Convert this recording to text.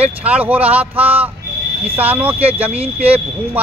छेड़छाड़ हो रहा था, किसानों के जमीन पे।